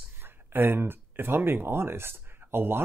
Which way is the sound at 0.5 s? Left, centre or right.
Right.